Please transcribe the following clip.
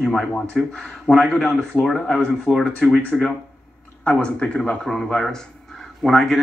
You might want to. When I go down to Florida, I was in Florida 2 weeks ago, I wasn't thinking about coronavirus. When I get